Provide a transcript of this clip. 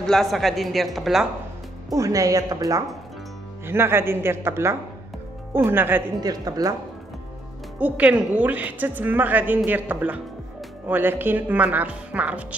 البلاصة غادي ندير طبله، وهنايا طبله، هنا غادي ندير طبله، وهنا غادي ندير طبله، وكنقول حتى تما غادي ندير طبله، ولكن ما نعرف، ما عرفتش.